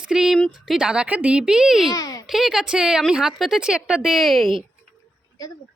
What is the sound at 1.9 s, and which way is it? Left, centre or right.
Music, left.